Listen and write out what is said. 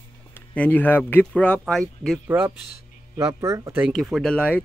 And you have gift wraps, wrapper. Thank you for the light.